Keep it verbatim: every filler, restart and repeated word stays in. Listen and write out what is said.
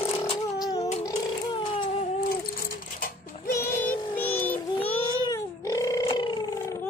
Beep, beep, beep.